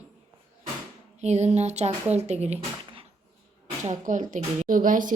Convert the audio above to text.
ಇದನ್ನು ಚಾಕುವಲ್ಲಿ ತೆಗೀರಿ, ಚಾಕುವಲ್ಲಿ ತೆಗೀರಿ. So guys.